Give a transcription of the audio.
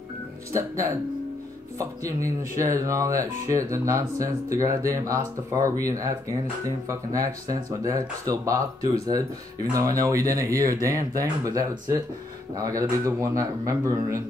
Stepdad. Fuck you in the shed and all that shit, the nonsense, the goddamn Astafari and Afghanistan fucking accents. My dad still bobbed to his head, even though I know he didn't hear a damn thing, but that was it. Now I gotta be the one not remembering.